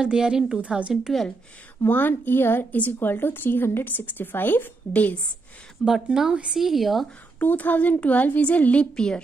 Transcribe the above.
There in 2012. 1 year is equal to 365 days. But now see here, 2012 is a leap year.